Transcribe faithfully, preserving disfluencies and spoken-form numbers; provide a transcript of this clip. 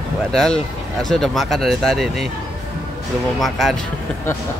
Padahal harusnya udah makan dari tadi nih. Belum mau makan.